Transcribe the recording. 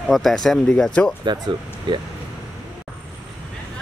Oh, TSM di Gatsu. Gatsu, ya.